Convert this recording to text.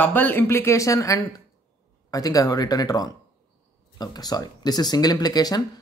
Double implication, and I think I have written it wrong. Okay, sorry. This is single implication.